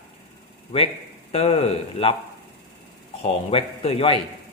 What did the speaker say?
เวกเตอร์ลัพธ์ของเวกเตอร์ย่อย